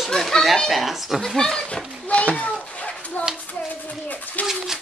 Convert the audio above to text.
She went through that fast. Look how much Lego monsters in here.